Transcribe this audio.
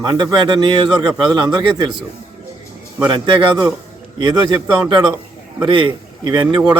మండపేట నియోజకవర్గ ప్రజలందరికీ తెలుసు. మరి అంతేకాదు ఏదో చెప్తూ ఉంటాడు. మరి ఇవన్నీ కూడా.